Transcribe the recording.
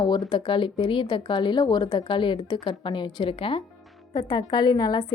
ஒரு தக்காளி, பெரிய தக்காளியில் ஒரு தக்காளி எடுத்து கட் பண்ணி வச்சுருக்கேன். இப்போ தக்காளி நல்லா